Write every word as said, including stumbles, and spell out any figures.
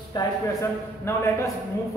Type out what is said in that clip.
Type question. Now let us move.